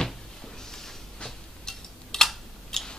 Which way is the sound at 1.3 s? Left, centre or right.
Centre.